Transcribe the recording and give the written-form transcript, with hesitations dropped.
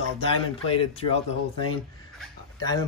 All diamond plated throughout the whole thing. Diamond.